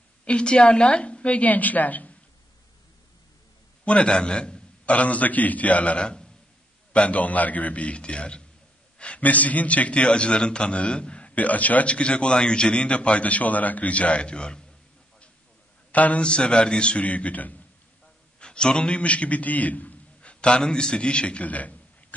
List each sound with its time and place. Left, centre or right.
0.2 s a man's voice: left
3.8 s a man's voice: left
4.9 s a man's voice: left
8.9 s a sound: left
9.2 s a man's voice: left
15.9 s a man's voice: left
18.4 s a man's voice: centre